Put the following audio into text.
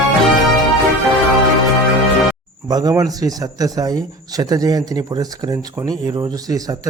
భగవాన్ శ్రీ సత్యసాయి శత జయంతిని పురస్కరించుకొని ఈరోజు శ్రీ సత్య.